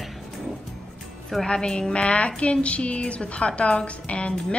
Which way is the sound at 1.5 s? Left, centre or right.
Left.